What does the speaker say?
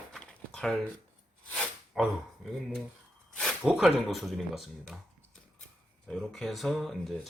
칼, 아유, 이건 뭐 부엌칼 정도 수준인 것 같습니다. 자, 이렇게 해서 이제.